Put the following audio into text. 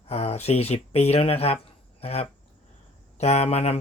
40 ปีแล้วนะครับ จะมานำ